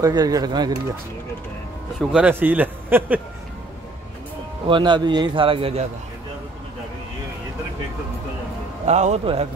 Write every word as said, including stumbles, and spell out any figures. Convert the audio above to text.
गिर गया, ढकना गिर गया। शुक्र है सील है, वरना अभी यही सारा गिर जाता। हाँ वो तो है।